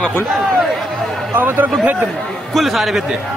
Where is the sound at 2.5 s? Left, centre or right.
Centre.